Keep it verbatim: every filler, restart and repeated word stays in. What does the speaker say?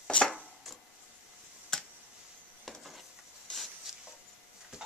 (no speech)